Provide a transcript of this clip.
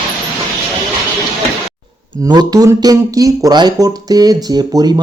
নতুন ট্যাঙ্কি ক্রয় করতে যে পরিমাণ।